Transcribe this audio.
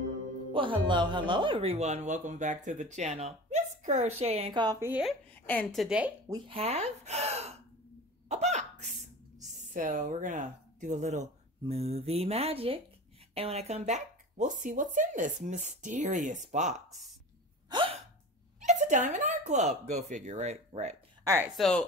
Well, hello, hello everyone. Welcome back to the channel. Miss Crochet and Coffee here. And today we have a box. So we're gonna do a little movie magic. And when I come back, we'll see what's in this mysterious box. It's a Diamond Art Club. Go figure, right? Right. All right, so